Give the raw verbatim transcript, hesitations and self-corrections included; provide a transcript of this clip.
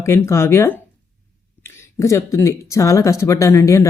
కావ్య ఇంకా చెప్తుంది, చాలా కష్టపడ్డానండి అని.